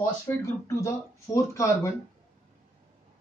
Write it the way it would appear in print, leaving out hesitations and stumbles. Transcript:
Phosphate group to the fourth carbon.